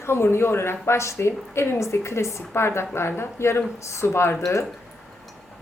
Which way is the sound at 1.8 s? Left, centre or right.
Left.